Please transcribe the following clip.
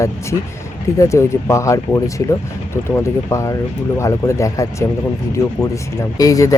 যাচ্ছি, ঠিক আছে। ওই যে পাহাড় পড়েছিল, তো তোমাদেরকে পাহাড়গুলো ভালো করে দেখাচ্ছি, আমি তখন ভিডিও করেছিলাম। এই যে।